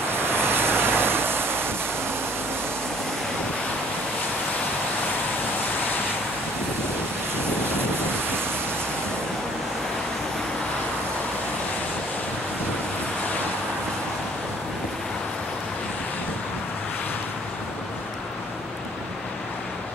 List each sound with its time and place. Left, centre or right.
0.2 s waves: right